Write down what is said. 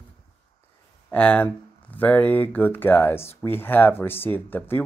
And very good guys, we have received the